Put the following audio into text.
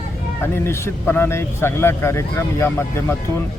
आणि निश्चितपणाने एक चांगला कार्यक्रम या माध्यमातून.